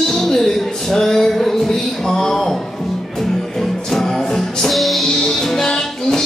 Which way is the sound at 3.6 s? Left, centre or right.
Centre.